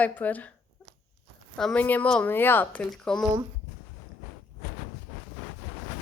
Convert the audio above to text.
Piper. A my nie mamy, ja tylko mam.